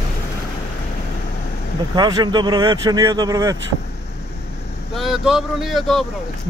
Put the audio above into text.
Da kažem dobroveče, nije dobroveče. Da je dobro, nije dobro.